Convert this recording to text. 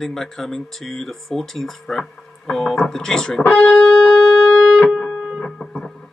By coming to the 14th fret of the G string.